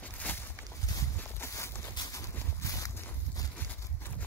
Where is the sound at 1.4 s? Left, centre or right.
Left.